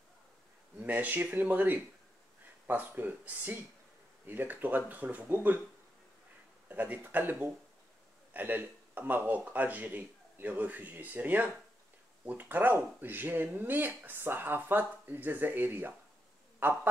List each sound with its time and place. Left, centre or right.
0.7 s speech: right
6.7 s speech: right